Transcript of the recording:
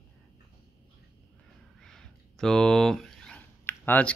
तो आज।